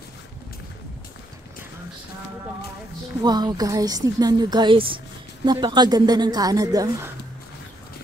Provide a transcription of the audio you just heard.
Wow guys, tignan nyo guys. Napakaganda ng Canada.